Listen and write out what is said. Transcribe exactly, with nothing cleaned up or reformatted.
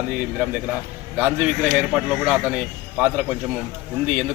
గాంధీ విగ్రహం దగ్గర గాంధీ విగ్రహ ఏర్పాటులో కూడా అతని పాత్ర కొంచెం ఉంది. ఎందుకు?